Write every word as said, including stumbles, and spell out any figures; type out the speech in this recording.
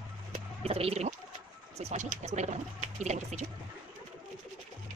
This is very easy to remove. So ఈ స్పాంజ్ని screw డ్రైవర్తో మనం ఈజీగా రిమూవ్ చేసేయచ్చు.